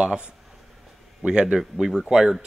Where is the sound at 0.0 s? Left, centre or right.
Right.